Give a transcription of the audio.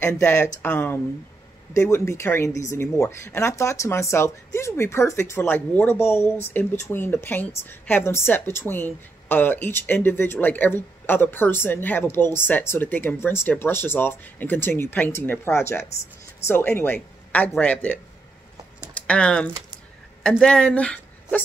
And that they wouldn't be carrying these anymore. And I thought to myself, these would be perfect for like water bowls in between the paints, have them set between each individual, like every other person have a bowl set so that they can rinse their brushes off and continue painting their projects. So anyway, I grabbed it. And then let's